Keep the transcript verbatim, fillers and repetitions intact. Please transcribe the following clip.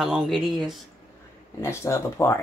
How long it is. And that's the other part.